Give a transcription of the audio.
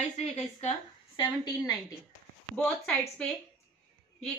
Price रहेगा इसका 1790। Both sides पे ये।